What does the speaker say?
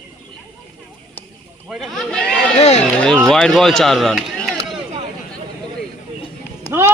White ball, 4 run.